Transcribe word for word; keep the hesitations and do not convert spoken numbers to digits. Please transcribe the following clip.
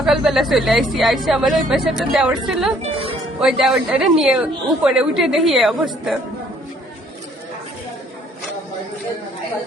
সকালবেলা চলে আসছি, আইসে আমার ওই পাশে একটা দেওয়ার ছিল, ওই দেওয়ারটারে নিয়ে উপরে উঠে দেখি এই অবস্থা।